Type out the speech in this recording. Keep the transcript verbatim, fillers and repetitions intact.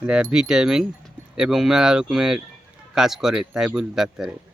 এটা ভিটামিন এবং মেলা রকমের কাজ করে, তাই বলে ডাক্তারে।